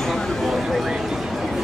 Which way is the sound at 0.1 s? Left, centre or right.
Centre.